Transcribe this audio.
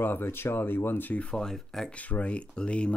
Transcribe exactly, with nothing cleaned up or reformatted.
Bravo Charlie one two five X-ray Lima.